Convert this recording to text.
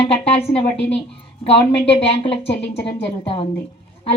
కట్టాల్సిన వడ్డీని గవర్నమెంటే బ్యాంకులకు చెల్లించడం జరుగుతూ ఉంది.